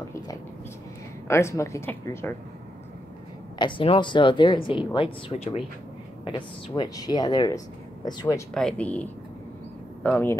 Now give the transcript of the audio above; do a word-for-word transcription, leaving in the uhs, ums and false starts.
Detectors. Our smoke detectors are S. And also, there is a light switch over here. Like a switch. Yeah, there it is. A switch by the, um, you know.